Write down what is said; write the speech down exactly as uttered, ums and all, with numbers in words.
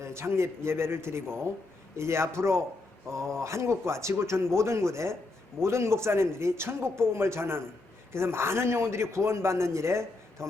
창립 예배를 드리고 이제 앞으로 어, 한국과 지구촌 모든 곳에 모든 목사님들이 천국 복음을 전하는, 그래서 많은 영혼들이 구원받는 일에 더.